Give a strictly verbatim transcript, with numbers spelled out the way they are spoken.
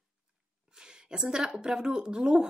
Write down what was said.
Já jsem teda opravdu dlouho